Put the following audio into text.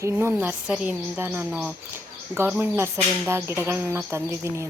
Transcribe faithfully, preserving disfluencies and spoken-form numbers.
ಇನ್ನೊಂದು ನರ್ಸರಿಯಿಂದ ನಾನು ಗೌರ್ಮೆಂಟ್ ನರ್ಸರಿಯಿಂದ ಗಿಡಗಳನ್ನ ತಂದಿದ್ದೀನಿ.